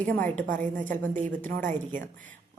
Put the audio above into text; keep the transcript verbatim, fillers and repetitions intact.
അധികമായിട്ട് പറയുന്നത് ചിലപ്പം ദൈവത്തിനോടായിരിക്കും.